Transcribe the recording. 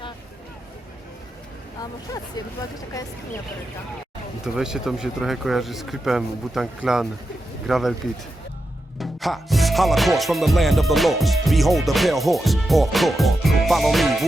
A masz rację, to była jakaś taka jaskinia wyryta. To wejście to mi się trochę kojarzy z Cripem, Wu-Tang Clan, Gravel Pit. Ha! Holocaust from the land of the lost. Behold the pale horse, off course. Follow me.